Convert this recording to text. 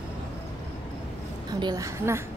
Alhamdulillah. Nah,